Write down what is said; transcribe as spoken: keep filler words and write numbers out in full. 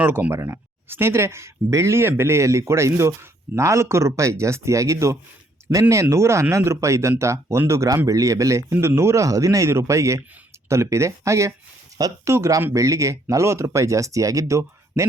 ನೋಡ್ಕೊಂಬರೋಣ. ಸ್ನೇಹಿತರೆ, ಬೆಳ್ಳಿಯ ಬೆಲೆಯಲ್ಲಿ ಕೂಡ ಇಂದು ನಾಲ್ಕು ರೂಪಾಯಿ ಜಾಸ್ತಿಯಾಗಿದ್ದು, ನಿನ್ನೆ ನೂರ ಹನ್ನೊಂದು ರೂಪಾಯಿ ಇದ್ದಂಥ ಒಂದು ಗ್ರಾಮ್ ಬೆಳ್ಳಿಯ ಬೆಲೆ ಇಂದು ನೂರ ಹದಿನೈದು ರೂಪಾಯಿಗೆ ತಲುಪಿದೆ. ಹಾಗೆ ಹತ್ತು ಗ್ರಾಮ್ ಬೆಳ್ಳಿಗೆ ನಲವತ್ತು ರೂಪಾಯಿ ಜಾಸ್ತಿಯಾಗಿದ್ದು, ನಿನ್ನೆ.